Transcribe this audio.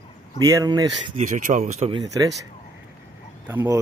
Viernes 18 de agosto de 2023. Estamos